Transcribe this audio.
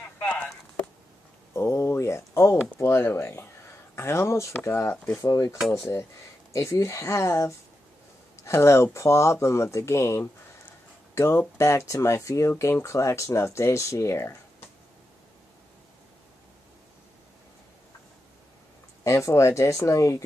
Oh yeah. Oh, by the way, I almost forgot before we close it. If you have a little problem with the game, go back to my video game collection of this year. And for additional, you